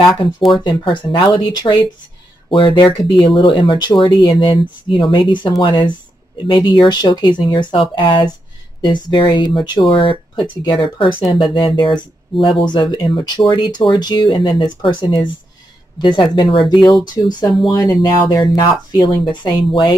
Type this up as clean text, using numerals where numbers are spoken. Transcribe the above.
Back and forth in personality traits where there could be a little immaturity, and then, you know, maybe someone is, maybe you're showcasing yourself as this very mature, put together person, but then there's levels of immaturity towards you, and then this person is, this has been revealed to someone, and now they're not feeling the same way.